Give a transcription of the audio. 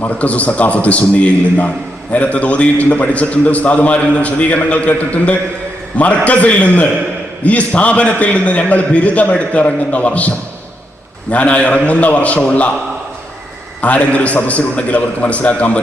മർക്കസു സഖാഫത്തി സുന്നിയയിൽ നിന്നാണ്. നേരത്തെ തോതിയിട്ടുണ്ട്, പഠിച്ചിട്ടുണ്ട്, ഉസ്താദുമാരിൽ നിന്ന് വിശദീകരണങ്ങൾ കേട്ടിട്ടുണ്ട്. മർക്കസിൽ നിന്ന്, ഈ സ്ഥാപനത്തിൽ നിന്ന് ഞങ്ങൾ ബിരുദമെടുത്തിറങ്ങുന്ന വർഷം, ഞാൻ ആ ഇറങ്ങുന്ന വർഷമുള്ള ആരെങ്കിലും സദസ്സിലുണ്ടെങ്കിൽ അവർക്ക് മനസ്സിലാക്കാൻ പറ്റും.